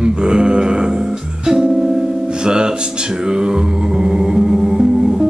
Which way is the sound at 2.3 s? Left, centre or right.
Right.